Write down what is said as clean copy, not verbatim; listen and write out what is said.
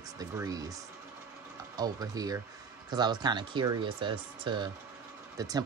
Degrees over here because I was kind of curious as to the temperature.